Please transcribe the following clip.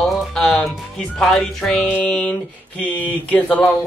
He's potty trained. He gets along.